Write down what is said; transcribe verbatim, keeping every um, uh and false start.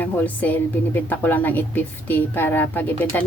Wholesale, binibenta ko lang ng eight fifty para pag ibenta.